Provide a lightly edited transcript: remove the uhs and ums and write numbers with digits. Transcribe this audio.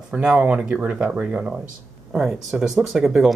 For now, I want to get rid of that radio noise. Alright, so this looks like a big old